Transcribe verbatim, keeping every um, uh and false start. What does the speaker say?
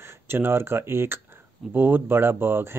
चिनार का एक बहुत बड़ा बाग है।